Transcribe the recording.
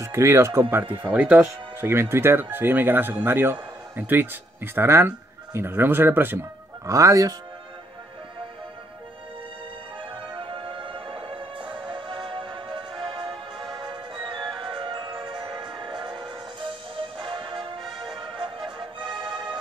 Suscribiros, compartir, favoritos, seguidme en Twitter, seguidme en mi canal secundario, en Twitch, Instagram y nos vemos en el próximo. Adiós.